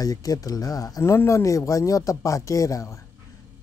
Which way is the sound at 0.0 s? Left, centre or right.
Left.